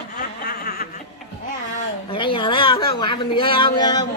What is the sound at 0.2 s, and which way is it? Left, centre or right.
Snicker, left.